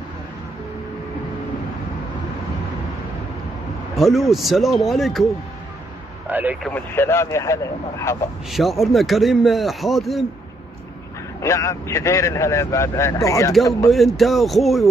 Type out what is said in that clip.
الو، السلام عليكم. عليكم السلام، يا هلا يا مرحبا. شاعرنا كريم حاتم. نعم، كثير الهلا بعد عين. بعد قلبي انت أخوي.